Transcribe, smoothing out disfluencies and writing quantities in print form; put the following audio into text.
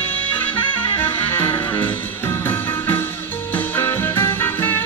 (no speech)